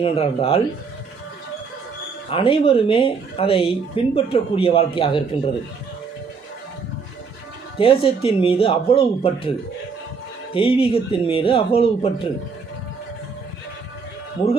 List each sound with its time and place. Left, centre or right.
0.0 s speech: left
2.3 s speech: centre
7.8 s speech: centre
10.5 s speech: centre